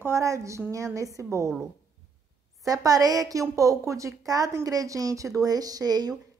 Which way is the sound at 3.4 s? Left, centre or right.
Right.